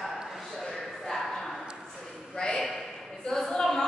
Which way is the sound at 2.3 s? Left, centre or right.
Centre.